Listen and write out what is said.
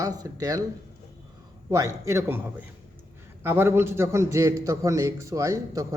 Del Y, এরকম হবে। আবার বলছি, যখন জেড তখন এক্স ওয়াই, তখন।